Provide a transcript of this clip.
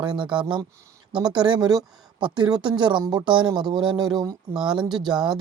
പറയുന്നത്. കാരണം നമുക്കറിയാം, ഒരു 10-25 റംബുട്ടാനും അതുപോലെ തന്നെ ഒരു 4-5 ജാതി.